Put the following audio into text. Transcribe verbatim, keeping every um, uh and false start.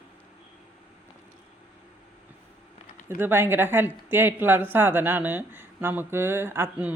ഇത് ഭയങ്കര ഹെൽത്തി ആയിട്ടുള്ള ഒരു സാധനമാണ്. നമുക്ക്.